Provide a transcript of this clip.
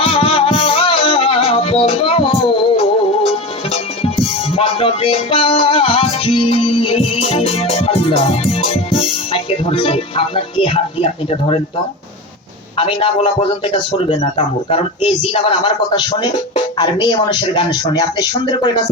বলো মনরে পাখি। আল্লাহ মাইকে ধরছে, আপনার এই হাত দিয়ে আপনি এটা ধরেন তো, আমি না বলা পর্যন্ত এটা ছড়বে না কামড়, কারণ এই জিন আবার আমার কথা শোনে আর মেয়ে মানুষের গান শোনে। আপনি সুন্দর করে এটা।